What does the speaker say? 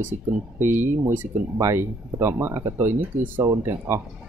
ស្វ័យគុណ2 1ស្វ័យគុណ3 បន្ទាប់មកអាកតុយនេះគឺ0ទាំងអស់។